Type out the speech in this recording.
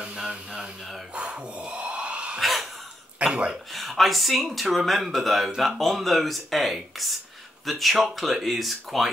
No, no, no. Anyway. I seem to remember, though, that on those eggs, the chocolate is quite